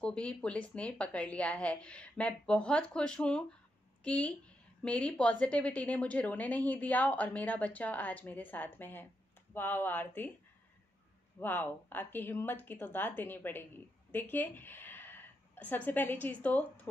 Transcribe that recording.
को भी पुलिस ने पकड़ लिया है। मैं बहुत खुश हूँ कि मेरी पॉजिटिविटी ने मुझे रोने नहीं दिया और मेरा बच्चा आज मेरे साथ में है। वाह आरती, वाह, आपकी हिम्मत की तो दाद देनी पड़ेगी। देखिए, सबसे पहली चीज़ तो।